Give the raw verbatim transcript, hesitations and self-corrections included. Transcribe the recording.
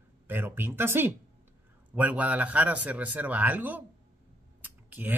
Pero pinta así. O el Guadalajara se reserva algo. ¿Quién?